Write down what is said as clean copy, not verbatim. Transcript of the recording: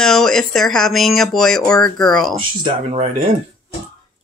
Know if they're having a boy or a girl. She's diving right in.